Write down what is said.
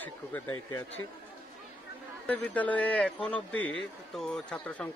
শিক্ষকের দায়িত্বে আছি। বিদ্যালয়ে এখন অবধি তো ছাত্র সংখ্যা।